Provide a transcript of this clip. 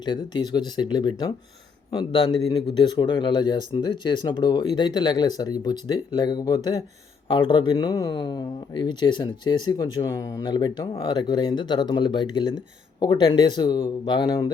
లేదు, తీసుకొచ్చి షెడ్లో పెట్టాం. దాన్ని దీన్ని గుద్దేసుకోవడం ఇలా అలా చేస్తుంది. చేసినప్పుడు ఇదైతే లెగలేదు సార్, ఈ బొచ్చిది లేకపోతే ఆల్ట్రాబిన్ ఇవి చేశాను. చేసి కొంచెం నిలబెట్టాం, రికవరీ అయింది. తర్వాత మళ్ళీ బయటికి వెళ్ళింది. ఒక 10 డేస్ బాగానే ఉంది.